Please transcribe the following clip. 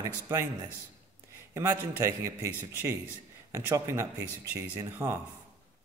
And explain this. Imagine taking a piece of cheese and chopping that piece of cheese in half.